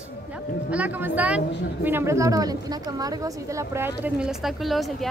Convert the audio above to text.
Hola, ¿cómo están? Mi nombre es Laura Valentina Camargo, soy de la prueba de 3000 obstáculos. El día